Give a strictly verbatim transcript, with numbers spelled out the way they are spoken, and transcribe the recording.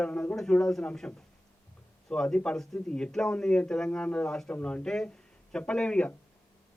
అన్నది కూడా చూడాల్సిన అంశం. సో అది పరిస్థితి ఎట్లా ఉంది తెలంగాణ రాష్ట్రంలో అంటే చెప్పలేము ఇక.